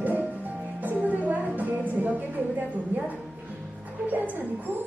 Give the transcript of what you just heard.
친구들과 함께 즐겁게 배우다 보면 포기하지 않고.